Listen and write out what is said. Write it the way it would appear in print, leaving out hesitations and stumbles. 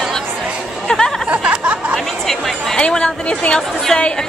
Let me take my Anyone have anything else to say?